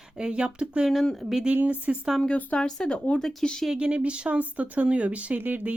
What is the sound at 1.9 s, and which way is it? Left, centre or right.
Speech, centre.